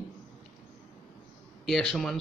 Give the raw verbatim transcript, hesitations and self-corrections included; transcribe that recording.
এ সমান।